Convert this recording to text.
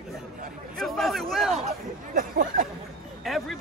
It was probably Will. Everybody.